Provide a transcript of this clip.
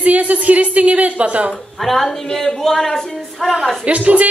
Есүс Христийн ивэл болон 하나님의 무한하신 사랑하심 ертөнцийн.